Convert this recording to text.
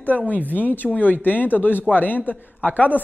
1,20, 1,80, 2,40. A cada